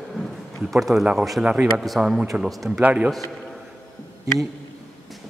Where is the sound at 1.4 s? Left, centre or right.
Centre.